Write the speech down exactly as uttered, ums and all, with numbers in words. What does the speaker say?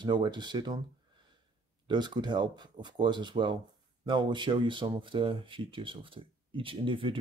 Nowhere to sit on. Those could help, of course, as well. Now I will show you some of the features of the each individual.